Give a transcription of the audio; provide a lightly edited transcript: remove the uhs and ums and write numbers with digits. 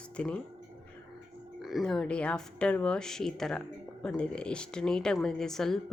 ನೋಡಿ, after wash ಈ ಥರ ಬಂದಿದೆ. ಎಷ್ಟು ನೀಟಾಗಿ ಬಂದಿದೆ. ಸ್ವಲ್ಪ.